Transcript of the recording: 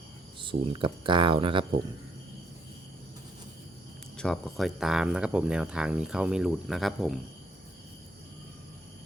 0 กับ 9 นะครับผม ชอบก็ค่อยตามนะครับผมแนวทางนี้เข้าไม่หลุดนะครับผม